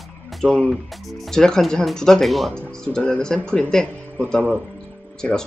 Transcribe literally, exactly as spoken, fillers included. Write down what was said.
좀 제작한 지 한 두 달 된 것 같아요. 두 달 된 샘플인데 그것도 한번 제가.